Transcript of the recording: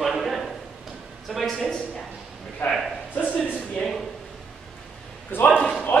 Playing the game. Does that make sense? Yeah. Okay. So let's do this for the ankle. Because I